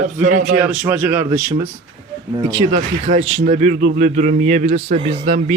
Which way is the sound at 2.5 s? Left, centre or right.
Right.